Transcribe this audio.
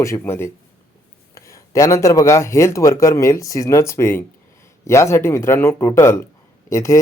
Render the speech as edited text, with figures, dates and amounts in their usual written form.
शिपमध्ये. त्यानंतर बघा, health worker male seasonal spelling. यासाठी मित्रांनो, टोटल येथे.